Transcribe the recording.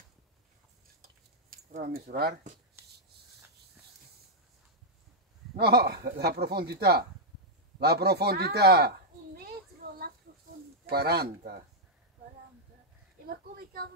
Prova a misurare. No, la profondità. La profondità. Ah, un metro la profondità. 40. 40. E ma come cavolo?